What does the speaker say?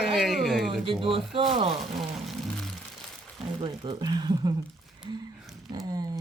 아이고, 이제 좋아. 누웠어. 어. 아이고, 아이고.